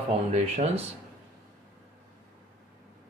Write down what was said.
Foundations.